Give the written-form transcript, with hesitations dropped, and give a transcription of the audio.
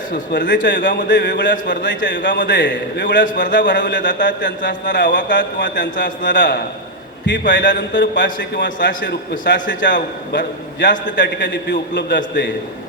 स्पर्धेच्या युगामध्ये, वेगवेगळ्या स्पर्धेच्या युगामध्ये वेगवेगळ्या स्पर्धा भरवल्या जातात. त्यांचा असणारा आवाका किंवा त्यांचा असणारा फी पाहिल्यानंतर 500 किंवा 600 600च्या जास्त त्या ठिकाणी फी उपलब्ध असते.